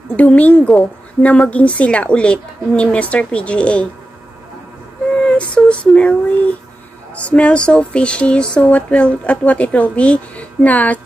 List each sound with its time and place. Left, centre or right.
0.1 s a woman's voice: centre
5.2 s female singing: centre
7.2 s speech: centre